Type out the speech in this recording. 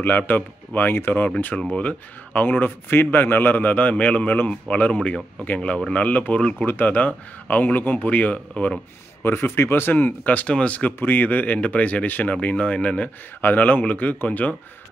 Laptop வாங்கி தரோம் அப்படின்னு சொல்லும்போது அவங்களோட ஃபீட்பேக் நல்லா இருந்தால் தான் மேலும் மேலும் வளர முடியும். ஓகேங்களா? ஒரு நல்ல பொருள் கொடுத்தா தான் அவங்களுக்கும் புரிய வரும். ஒரு 50% கஸ்டமர்ஸ்க்கு புரியுது என்டர்பிரைஸ் எடிஷன் அப்படின்னா என்னென்னு. அதனால் உங்களுக்கு கொஞ்சம்